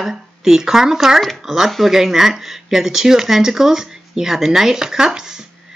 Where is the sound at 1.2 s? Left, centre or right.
Centre.